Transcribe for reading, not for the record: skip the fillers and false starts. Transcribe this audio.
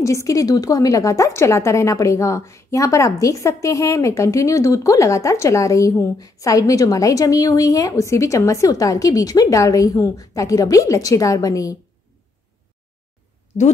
जिसके लिए दूध को हमें लगातार चलाता रहना पड़ेगा। यहाँ पर आप देख सकते हैं मैं कंटिन्यू दूध को लगातार चला रही हूँ। साइड में जो मलाई जमी हुई है उसे भी चम्मच से उतार के बीच में डाल रही हूँ ताकि रबड़ी लच्छेदार बने। दूध।